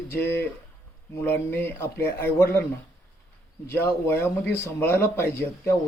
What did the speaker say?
जे मुलांनी आपल्या आईवडिलांना ज्या वयामध्ये सांभाळायला पाहिजे त्या.